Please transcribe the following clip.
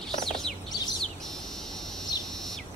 (no speech)